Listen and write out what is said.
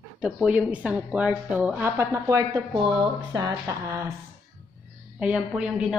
Ito po yung isang kwarto. Apat na kwarto po sa taas. Ayan po yung ginawa.